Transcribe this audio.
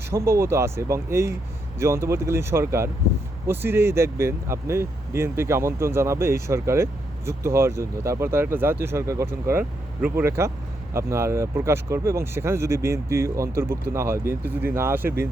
সম্ভবত আছে। এবং এই যে অন্তর্বর্তীকালীন সরকার অচিরেই দেখবেন আপনি বিএনপিকে আমন্ত্রণ জানাবে এই সরকারে যুক্ত হওয়ার জন্য। তারপর তারা একটা জাতীয় সরকার গঠন করার রূপরেখা আপনার প্রকাশ করবে এবং সেখানে যদি বিএনপি অন্তর্ভুক্ত না হয়, বিএনপি যদি না আসে, বিএনপি।